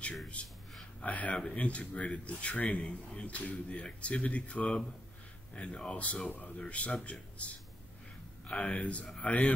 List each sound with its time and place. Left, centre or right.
0.4 s a man's voice: left
8.5 s a man's voice: left